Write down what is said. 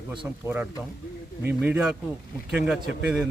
కోసం పోరాడతాం. మీ మీడియాకు ముఖ్యంగా చెప్పేది.